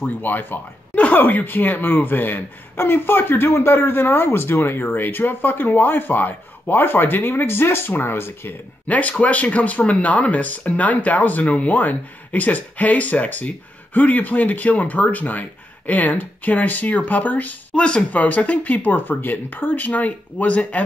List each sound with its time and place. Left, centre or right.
0.0 s speech: left
2.8 s speech: left
8.8 s speech: left
17.7 s speech: centre
18.1 s speech: left